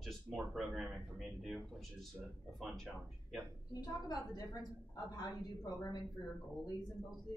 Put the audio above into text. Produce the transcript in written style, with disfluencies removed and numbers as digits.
Just more programming for me to do, which is a fun challenge. Yep. Can you talk about the difference of how you do programming for your goalies in both of